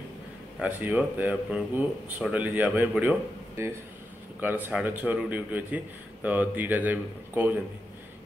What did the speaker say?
ଆସିଯିବ। ତ ଆପଣଙ୍କୁ ସଡନଲି ଯିବା ପାଇଁ ପଡ଼ିବ। ସକାଳ 6:30ରୁ ଡ୍ୟୁଟି ଅଛି, ତ 2ଟା ଯାଏ କହୁଛନ୍ତି।